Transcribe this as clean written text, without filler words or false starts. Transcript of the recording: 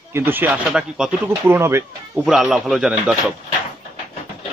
কিন্তু সে আশাটা কি কতটুকু পূরণ হবে উপরে আল্লাহ ভালো জানেন দর্শক।